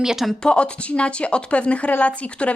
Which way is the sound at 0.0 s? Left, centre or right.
Centre.